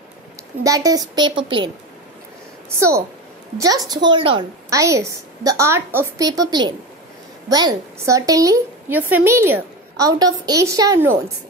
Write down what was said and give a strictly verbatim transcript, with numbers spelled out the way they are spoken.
That is paper plane. So, just hold on. I S, the art of paper plane. Well, certainly you're familiar. Out of Asia notes.